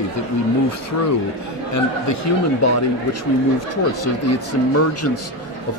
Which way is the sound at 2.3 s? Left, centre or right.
Left.